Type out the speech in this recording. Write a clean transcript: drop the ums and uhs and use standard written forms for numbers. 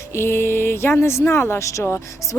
І я не знала, що